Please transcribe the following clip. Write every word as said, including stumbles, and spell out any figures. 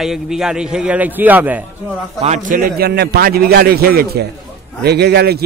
এক বিঘা রেখে গেলে কি হবে? পাঁচ ছেলের জন্য পাঁচ বিঘা রেখে গেছে, রেখে গেলে কি?